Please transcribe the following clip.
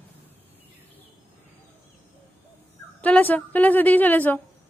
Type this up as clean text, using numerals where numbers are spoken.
চলে এসো, চলে এসো, এদিকে চলে এসো।